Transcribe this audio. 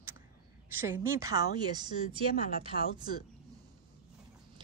水蜜桃也是结满了桃子。